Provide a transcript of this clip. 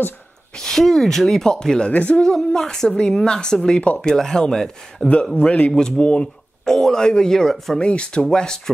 Hugely popular. This was a massively, massively popular helmet that really was worn all over Europe, from east to west, from